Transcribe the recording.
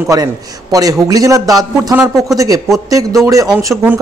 করেন। পরে হুগলি জেলার দাদপুর থানার পক্ষ থেকে প্রত্যেক দৌড়ে অংশগ্রহণ।